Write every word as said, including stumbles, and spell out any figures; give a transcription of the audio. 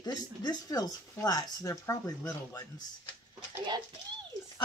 This, this feels flat, so they're probably little ones. I got these.